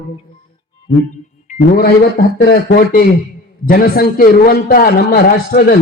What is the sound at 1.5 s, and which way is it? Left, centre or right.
A man's voice, left.